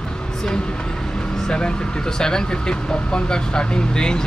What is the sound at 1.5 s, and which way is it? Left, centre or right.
Speech, left.